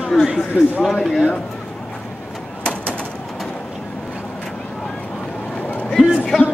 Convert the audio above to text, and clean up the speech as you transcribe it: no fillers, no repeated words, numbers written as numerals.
You should see sliding out. He's